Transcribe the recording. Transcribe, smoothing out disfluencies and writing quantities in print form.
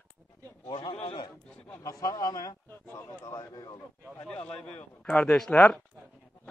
Orhan Anı. Hasan Anı. Samet Alaybeyoğlu. Ali Alaybeyoğlu. Kardeşler.